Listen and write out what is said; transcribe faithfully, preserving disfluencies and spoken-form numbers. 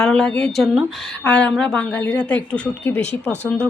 ভালো লাগে এর জন্য। আর আমরা বাঙালিরা তো একটু শুটকি বেশি পছন্দ।